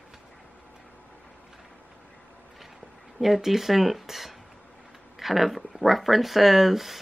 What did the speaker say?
Yeah, decent kind of references.